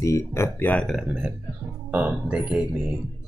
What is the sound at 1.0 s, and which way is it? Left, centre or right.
Speech, centre.